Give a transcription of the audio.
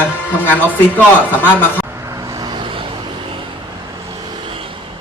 ทำงานออฟฟิศก็สามารถมา